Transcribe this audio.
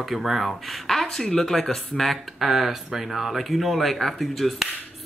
Round. I actually look like a smacked ass right now. Like, you know, like after you just